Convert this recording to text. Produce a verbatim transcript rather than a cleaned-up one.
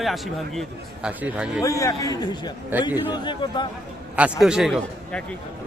আশি ভাঙিয়ে দিচ্ছি। আশি ভাঙিয়ে। ওই একই হিসাব, ওই একই দিনও যে কথা, আজকেও সেই কথা। একই কথা।